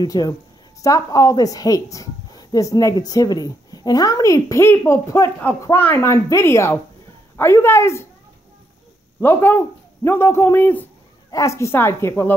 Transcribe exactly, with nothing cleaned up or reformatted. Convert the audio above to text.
YouTube. Stop all this hate, this negativity. And how many people put a crime on video? Are you guys loco? You know what loco means? Ask your sidekick what loco.